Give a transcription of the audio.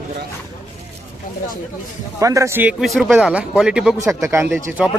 1521 रुपये झाला. क्वालिटी बघू शकता कांद्याची. चोपडा.